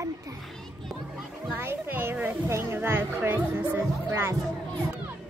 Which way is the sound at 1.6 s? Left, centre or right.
Right.